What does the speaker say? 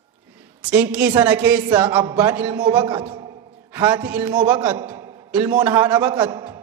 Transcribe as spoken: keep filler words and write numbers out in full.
Cinqii sana keessa abbaan ilmoo baqatu, haati ilmoo baqattu, ilmoon haadha baqattu.